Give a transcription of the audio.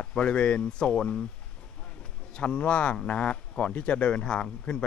บริเวณโซน ชั้นล่างนะฮะก่อนที่จะเดินทางขึ้นไป